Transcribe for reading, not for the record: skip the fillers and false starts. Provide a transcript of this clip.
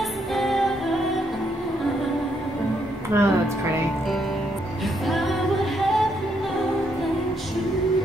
Oh, that's pretty.